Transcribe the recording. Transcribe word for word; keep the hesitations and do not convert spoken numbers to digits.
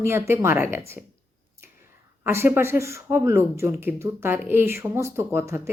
নিউমোনিয়াতে মারা গেছে। আশেপাশের সব লোকজন কিন্তু তার এই সমস্ত কথাতে।